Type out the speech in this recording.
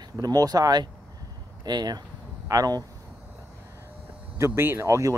With the Most High, and I don't debate and argue.